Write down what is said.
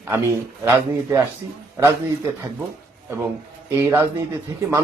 আমি রাজনীতিতে আসছি, রাজনীতিতে থাকব এবং এই রাজনীতি থেকে।